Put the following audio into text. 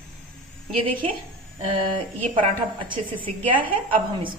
ये देखिए, ये पराठा अच्छे से सिक गया है। अब हम इसको